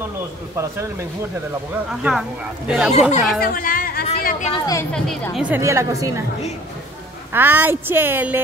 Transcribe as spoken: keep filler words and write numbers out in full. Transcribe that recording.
Los, para hacer el menjurje del abogado. Ajá. Del abogado. Del abogado. Esa volada, así la tiene usted encendida. Encendida la cocina. Ay, chele.